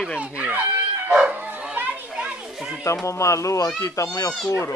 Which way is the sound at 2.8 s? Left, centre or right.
Left.